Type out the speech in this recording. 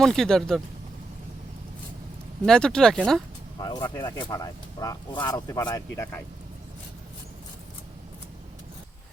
কেমন কি দর দর নেয় তো ট্রাকে না? হয়, ওরা টেরাকে পাঠায়, ওরা আড়তে পাঠায় আর কি টাকায়।